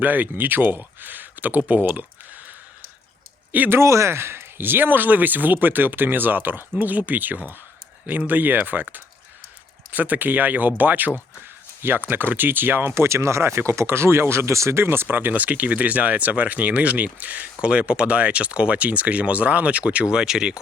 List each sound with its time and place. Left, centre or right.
0.0 s speech: right
3.7 s speech: right
15.0 s speech: right; by 20.6 s centre